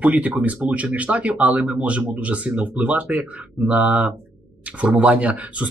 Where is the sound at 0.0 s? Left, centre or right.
Right.